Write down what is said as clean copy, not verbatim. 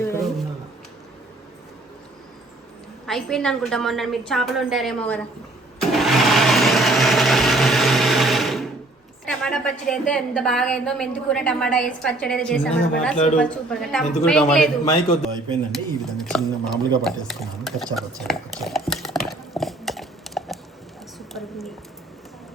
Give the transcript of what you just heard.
అయిపోయింది అనుకుంటా, మొన్న మీరు చేపలు వండారేమో కదా. టమాటా పచ్చడి అయితే ఎంత బాగా అయిందో. మెంతికూర టమాటా వేసి పచ్చడి అయితే చేసామన్నమాట. సూపర్ సూపర్ గా. మైక్ లేదు. మైక్ వద్దు. అయిపోయిందండి. ఈ విధంగా చిన్న మామూలుగా పట్టేసుకున్నాను. కచ్చా పచ్చడి పచ్చడి. సూపర్ ఉంది.